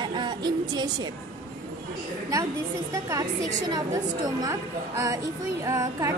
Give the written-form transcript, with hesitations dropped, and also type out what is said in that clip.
In J shape. Now this is the cut section of the stomach. If we cut